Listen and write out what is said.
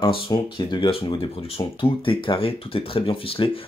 Un son qui est dégueulasse au niveau des productions. Tout est carré, tout est très bien ficelé.